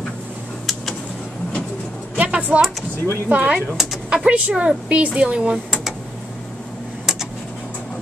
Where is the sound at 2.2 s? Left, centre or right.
Right.